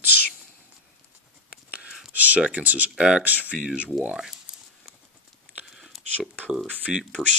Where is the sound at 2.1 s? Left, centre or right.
Right; by 4.6 s centre.